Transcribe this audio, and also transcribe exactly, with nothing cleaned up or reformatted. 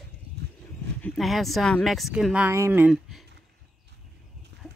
I have some Mexican lime and